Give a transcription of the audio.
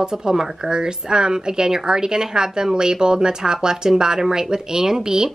Multiple markers. Again, you're already going to have them labeled in the top left and bottom right with A and B.